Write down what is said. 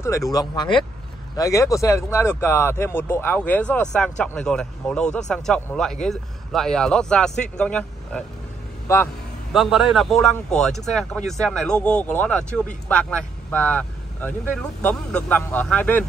Thứ đầy đủ đàng hoàng hết. Đấy, ghế của xe cũng đã được thêm một bộ áo ghế rất là sang trọng này rồi này, màu nâu rất sang trọng, một loại ghế loại lót da xịn các bác nhá. Đấy. Và vâng, và đây là vô lăng của chiếc xe, các bác nhìn xem này, logo của nó là chưa bị bạc này, và những cái nút bấm được nằm ở hai bên.